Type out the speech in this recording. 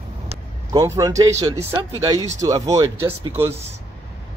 Confrontation is something I used to avoid just because.